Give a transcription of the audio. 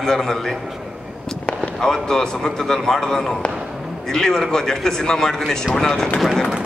ಬ್ಯಾನರ್ನಲ್ಲಿ ಅವತ್ತು ಸಂಯುಕ್ತದಲ್ಲಿ ಮಾಡಿದನು. ಇಲ್ಲಿವರೆಗೂ ಅದೆಷ್ಟು ಸಿನಿಮಾ ಮಾಡಿದ್ದೀನಿ ಶಿವಣ್ಣ ಜೊತೆ ಬ್ಯಾನರ್ನಲ್ಲಿ.